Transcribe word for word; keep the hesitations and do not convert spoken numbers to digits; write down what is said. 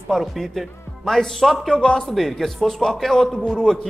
Para o Peter, mas só porque eu gosto dele, que se fosse qualquer outro guru aqui,